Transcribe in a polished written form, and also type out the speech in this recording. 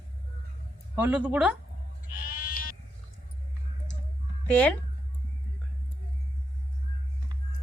হলুদ গুঁড়ো, তেল।